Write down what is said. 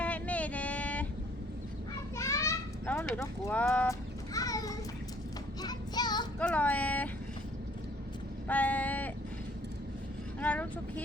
Mẹ đê. Đó lửa đó của. Có lời. Bài ngay lúc trước khi.